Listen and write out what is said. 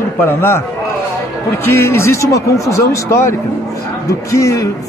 Do Paraná, porque existe uma confusão histórica do que